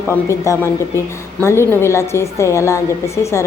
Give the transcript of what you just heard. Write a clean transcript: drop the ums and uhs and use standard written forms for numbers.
పంపిద్దామని చెప్పి మళ్ళీ నువ్వు ఇలా చేస్తే ఎలా అని చెప్పేసి సరే.